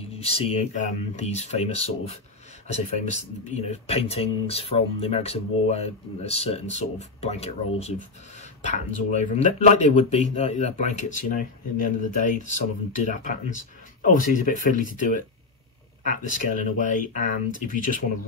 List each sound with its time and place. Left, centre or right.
0.1 s speech: centre
16.0 s speech: left